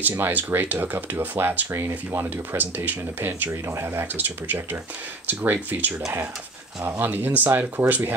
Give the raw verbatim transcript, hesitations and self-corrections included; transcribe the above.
H D M I is great to hook up to a flat screen if you want to do a presentation in a pinch or you don't have access to a projector. It's a great feature to have. Uh, on the inside, of course, we have